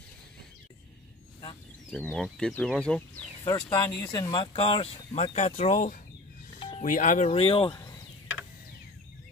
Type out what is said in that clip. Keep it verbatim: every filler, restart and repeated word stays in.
Simón, ¿qué primazo? First time using Mad Catz, Mad Catz roll. We have a reel.